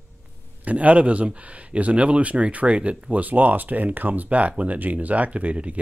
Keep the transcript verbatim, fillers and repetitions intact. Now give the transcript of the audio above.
An atavism is an evolutionary trait that was lost and comes back when that gene is activated again.